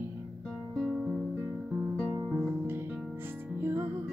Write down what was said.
It's you.